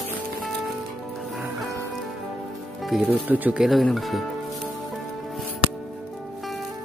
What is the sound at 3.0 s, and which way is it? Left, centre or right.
Speech, right.